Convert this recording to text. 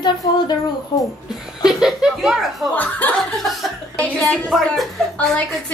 Don't follow the rule, ho. You're a hoe. All I could